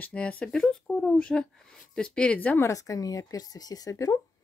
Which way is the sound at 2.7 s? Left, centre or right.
Left.